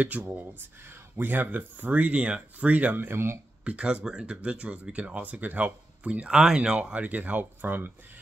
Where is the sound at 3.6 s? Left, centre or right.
Right.